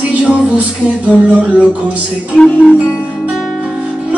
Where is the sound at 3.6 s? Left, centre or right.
Right.